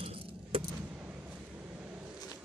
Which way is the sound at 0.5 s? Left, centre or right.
Right.